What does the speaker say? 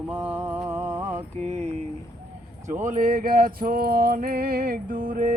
তোমাকে, চলে গেছো অনেক দূরে।